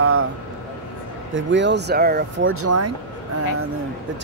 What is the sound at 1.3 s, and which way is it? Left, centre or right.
Speech, right.